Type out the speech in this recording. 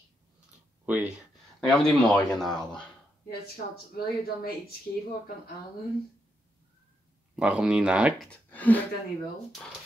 Oei, dan gaan we die morgen halen. Ja, schat, wil je dan mij iets geven wat ik kan aandoen? Waarom niet naakt? Omdat ik dat niet wil.